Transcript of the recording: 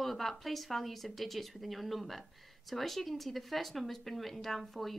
All about place values of digits within your number. So as you can see, the first number has been written down for you.